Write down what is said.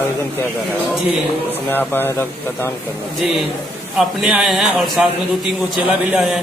आयोजन किया जा रहा है जी, उसमें आप आए रक्तदान करने? जी, अपने आए हैं और साथ में 2-3 गो चेला भी लाए हैं।